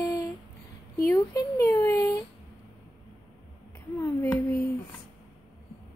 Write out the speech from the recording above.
You can do it. Come on, babies.